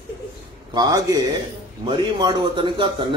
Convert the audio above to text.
ಕಾಗೆ ಮರಿ ಮಾಡುವ ತನಕ ತನ್ನ.